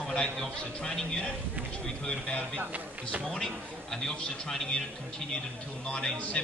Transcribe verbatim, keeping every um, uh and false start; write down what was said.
Accommodate the officer training unit, which we've heard about a bit this morning, and the officer training unit continued until nineteen seventy.